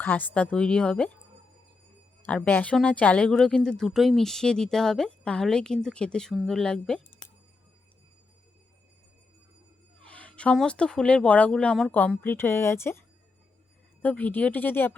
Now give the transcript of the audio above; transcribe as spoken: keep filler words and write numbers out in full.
খাস্তা তৈরি হবে। আর বেসন আর চালের গুঁড়ো কিন্তু দুটোই মিশিয়ে দিতে হবে, তাহলেই কিন্তু খেতে সুন্দর লাগবে। সমস্ত ফুলের বড়াগুলো আমার কমপ্লিট হয়ে গেছে। তো ভিডিওটি যদি আপনার